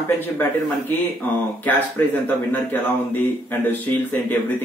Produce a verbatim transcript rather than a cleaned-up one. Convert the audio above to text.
Championship battle మనకి cash prize ఎంత, winner కి ఎలా ఉంది అండ్ షీల్డ్స్ ఏంటి, ఎవ్రీథింగ్.